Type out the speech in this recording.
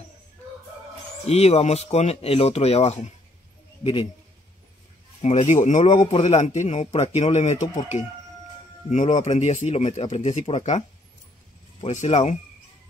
Y vamos con el otro de abajo. Miren, como les digo, no lo hago por delante, no, por aquí no le meto porque no lo aprendí así, lo aprendí así por acá, por este lado.